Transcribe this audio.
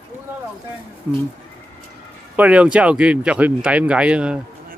好多樓釘。嗯。不過你用7號券唔着佢唔抵咁解啫嘛。